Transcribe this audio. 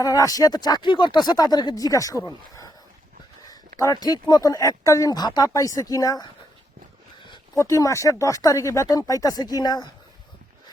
যারা রাশিয়াতে চাকরি করতেছে তাদেরকে জিজ্ঞাসা করুন, তারা ঠিক মতন একটা দিন ভাতা পাইছে কিনা, প্রতি মাসের 10 তারিখে বেতন পাইতেছে কিনা।